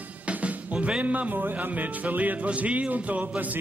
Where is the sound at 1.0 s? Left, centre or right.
Right.